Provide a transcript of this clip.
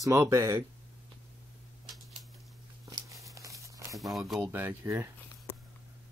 Small bag, like my little gold bag here.